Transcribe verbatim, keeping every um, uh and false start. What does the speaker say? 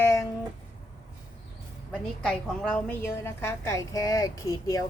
ง วันนี้ไก่ของเราไม่เยอะนะคะ ไก่แค่ขีดเดียว